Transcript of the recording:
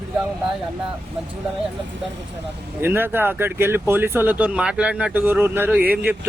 కాకుండా అన్న మంచిగా ఉండాలని అన్న చూడడానికి వచ్చిన నాకు. ఇందాక అక్కడికి వెళ్ళి పోలీసు వాళ్ళతో మాట్లాడినట్టు కూడా ఉన్నారు. ఏం చెప్తున్నారు?